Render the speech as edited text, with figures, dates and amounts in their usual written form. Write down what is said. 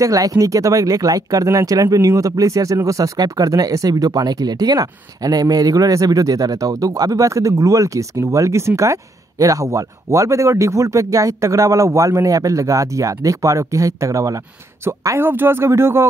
तक लाइक नहीं किया तो भाई एक लाइक कर देना, चैनल पे नहीं हो तो प्लीज यार चैनल को सब्सक्राइब कर देना ऐसे वीडियो पाने के लिए, ठीक है ना। एंड मैं रेगुलर ऐसे वीडियो देता रहता हूँ। तो अभी बात करते हैं ग्लूवल की स्किन, वॉल की स्किन का है, ये रहा वॉल। वॉल पे देखो डिफॉल्ट पे क्या है तगड़ा वाला वॉल मैंने यहाँ पे लगा दिया, देख पा रहे हो क्या है तगड़ा वाला। सो I hope जो आज का वीडियो को।